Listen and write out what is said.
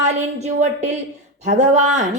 ചുവട്ടിൽ ഭഗവാൻ.